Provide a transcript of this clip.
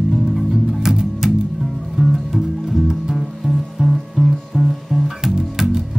(no speech)